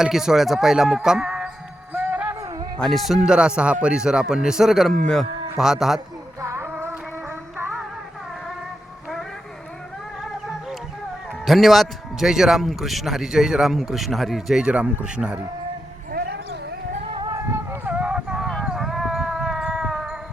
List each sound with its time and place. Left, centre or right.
0.0 s a man's voice: centre
1.9 s a sound: right
2.8 s a man's voice: centre
3.2 s a man's voice: centre
4.9 s moo: centre
5.5 s a man's voice: centre
6.4 s music: right
10.4 s music: centre
11.4 s a man's voice: centre
14.6 s speech: right
17.3 s a sound: right
17.8 s music: right
18.3 s a sound: centre
19.4 s cat: centre